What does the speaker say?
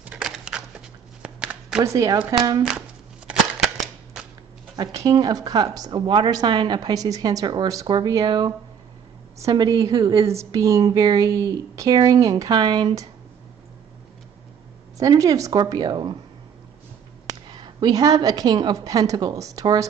What's the outcome? A King of Cups, a water sign, a Pisces, Cancer, or a Scorpio. Somebody who is being very caring and kind. It's the energy of Scorpio. We have a King of Pentacles, Taurus,